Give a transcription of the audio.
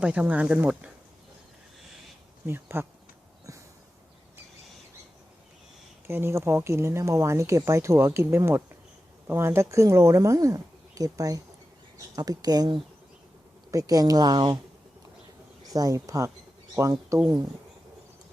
ไปทำงานกันหมด เนี่ยผัก แค่นี้ก็พอกินแล้วนะเมื่อวานนี้เก็บไปถั่วกินไปหมด ประมาณสักครึ่งโลได้มั้งเก็บไป เอาไปแกงลาว ใส่ผักกวางตุ้ง